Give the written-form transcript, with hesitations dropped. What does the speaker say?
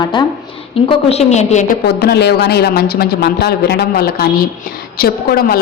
ఇంకొక విషయం ఏంటి అంటే పొద్దున లేవగానే ఇలా మంచి మంచి మంత్రాలు వినడం వల్ల కానీ చెప్పుకోవడం వల్ల.